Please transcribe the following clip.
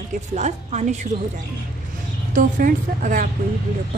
के फ्लावर्स आने शुरू हो जाएंगे। तो फ्रेंड्स, अगर आपको ये वीडियो